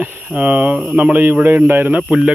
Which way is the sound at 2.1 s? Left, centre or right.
Centre.